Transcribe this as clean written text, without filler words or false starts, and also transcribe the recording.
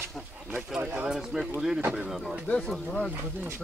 Некъде къде не сме ходили, примерно. 10-12 години.